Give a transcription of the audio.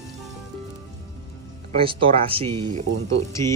restorasi, untuk di